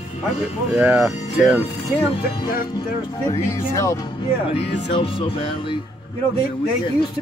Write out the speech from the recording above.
Yeah, Tim. Tim, there's 50 But he's helped. Yeah. But he's helped so badly. You know, they used to.